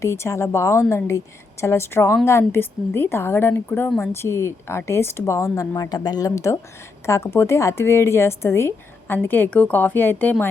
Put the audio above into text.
చాలా బాగుందండి, చాలా స్ట్రాంగ్గా అనిపిస్తుంది. తాగడానికి కూడా మంచి ఆ టేస్ట్ బాగుందన్నమాట బెల్లంతో. కాకపోతే అతి వేడి చేస్తుంది, అందుకే ఎక్కువ కాఫీ అయితే మా.